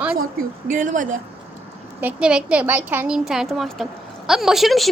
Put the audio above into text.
Fuck you. Girelim hadi. Bekle bekle, ben kendi internetimi açtım. Abi başarım şimdi.